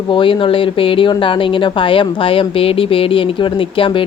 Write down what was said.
പോയി എന്നുള്ളൊരു പേടി കൊണ്ടാണ് ഇങ്ങനെ ഭയം ഭയം പേടി പേടി, എനിക്കിവിടെ നിൽക്കാൻ പേടി.